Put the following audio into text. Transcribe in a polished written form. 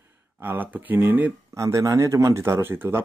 Alat begini ini antenanya cuma ditaruh situ.